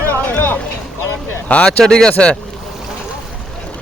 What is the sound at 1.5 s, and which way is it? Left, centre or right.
Speech, left.